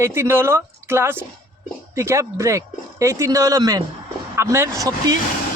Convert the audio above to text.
এই তিনটে হলো clutch, pick up, break, এই তিনটে হলো মেন। আপনার শক্তি।